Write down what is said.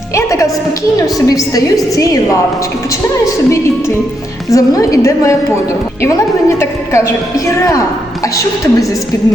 Я така спокійно собі встаю з цієї лавочки, починаю собі йти. За мною іде моя подруга. І вона мені так каже: "Іра, а що в тебе зі спідницею?"